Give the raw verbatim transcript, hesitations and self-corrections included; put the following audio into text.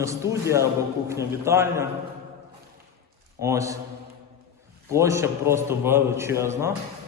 Студія або кухня-вітальня. Ось. Площа просто величезна.